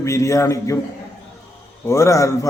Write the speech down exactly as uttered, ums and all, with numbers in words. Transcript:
ബിരിയാണിക്കും ഒരു അൽഫാം.